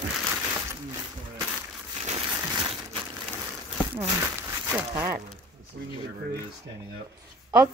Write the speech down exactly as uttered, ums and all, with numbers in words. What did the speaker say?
Oh, so hot. This is whatever it is standing up.